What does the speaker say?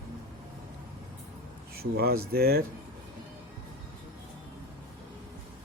সুহাসদের।